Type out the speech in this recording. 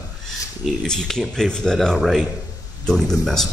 If you can't pay for that outright, don't even mess with